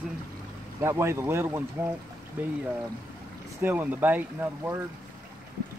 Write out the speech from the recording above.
That way the little ones won't be stealing the bait, in other words.